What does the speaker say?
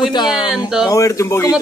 Movimiento. Moverte un poquito. Como